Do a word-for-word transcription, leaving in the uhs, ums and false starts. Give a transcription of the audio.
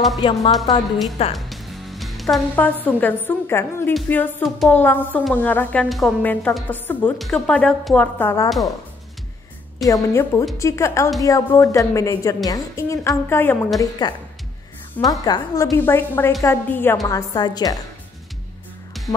Yang mata duitan. Tanpa sungkan-sungkan, Livio Suppo langsung mengarahkan komentar tersebut kepada Quartararo. Ia menyebut jika El Diablo dan manajernya ingin angka yang mengerikan, maka lebih baik mereka di Yamaha saja.